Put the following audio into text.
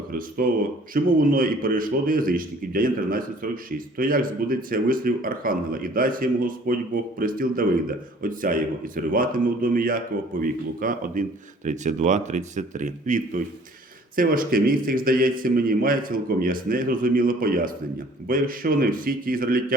Христового, чому воно і перейшло до язичників, Діяння 13.46, то як збудеться вислів Архангела, і дасть йому Господь Бог престіл Давида, отця його, і царюватиме в домі Якова повік. Лука 1, 32, 33. Відповідь. Це важке місце, як здається мені, має цілком ясне і зрозуміле пояснення. Бо якщо не всі ті ізраїльтяни,